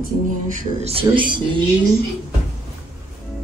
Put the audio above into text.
今天是休息。